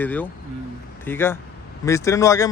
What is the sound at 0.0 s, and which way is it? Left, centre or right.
Speech, centre.